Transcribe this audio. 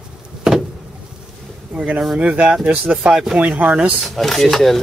We're going to remove that. This is the 5-point harness. Aquí es el